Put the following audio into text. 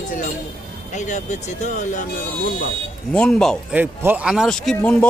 মন বাও। এই আনারস কি মন বাও?